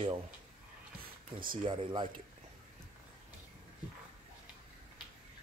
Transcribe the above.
And see how they like it.